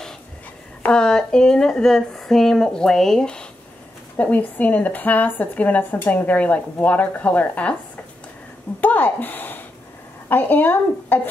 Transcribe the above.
In the same way that we've seen in the past. It's given us something very like watercolor-esque. But I am